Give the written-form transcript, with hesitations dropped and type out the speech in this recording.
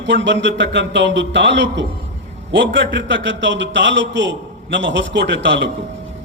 ಬಂದಿರ್ತಕ್ಕಂಥ ಒಂದು ತಾಲೂಕು, ಒಗ್ಗಟ್ಟಿರ್ತಕ್ಕಂಥ ಒಂದು ತಾಲೂಕು ನಮ್ಮ ಹೊಸಕೋಟೆ ತಾಲೂಕು.